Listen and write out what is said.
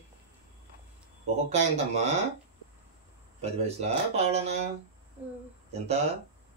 ఒక్కొక్క ఎంతమ్మా? 10 పైసలా పావలానా? ఎంత?